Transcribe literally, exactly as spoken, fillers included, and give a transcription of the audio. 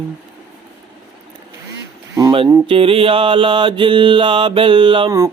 మంచిర్యాల జిల్లా బెల్లం.